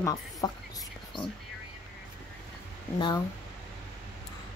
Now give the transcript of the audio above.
My fuck phone. No.